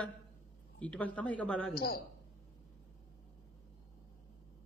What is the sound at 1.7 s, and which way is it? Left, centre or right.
Speech, left.